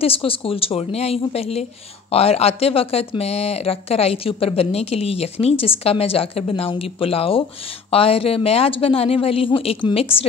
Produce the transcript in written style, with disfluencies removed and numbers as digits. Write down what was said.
इसको स्कूल छोड़ने आई हूँ पहले, और आते वक्त मैं रख कर आई थी ऊपर बनने के लिए यखनी, जिसका मैं जाकर बनाऊँगी पुलाव। और मैं आज बनाने वाली हूँ एक मिक्स।